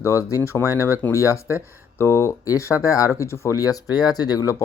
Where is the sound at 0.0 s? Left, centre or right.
Left.